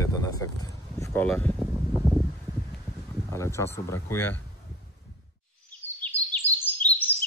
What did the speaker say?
Ten efekt w kole, ale czasu brakuje.